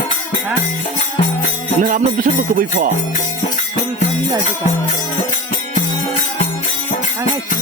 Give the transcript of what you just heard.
Ha? Nwng abono bwswk bo kwbwi pho? Kwbwi pho niya jika. Ang.